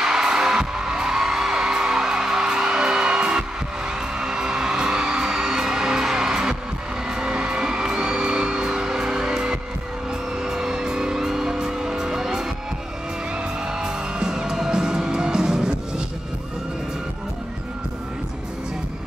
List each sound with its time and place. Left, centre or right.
0.0 s music: centre
13.7 s music: centre